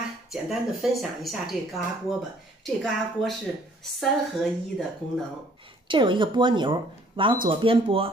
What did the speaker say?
简单的分享一下这个高压锅吧。这高压锅是3合1的功能，这有一个拨钮，往左边拨。